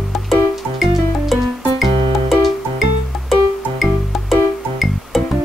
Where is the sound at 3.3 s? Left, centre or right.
Centre.